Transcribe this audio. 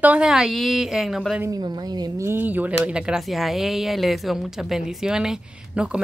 Entonces allí, en nombre de mi mamá y de mí, yo le doy las gracias a ella y le deseo muchas bendiciones. Nos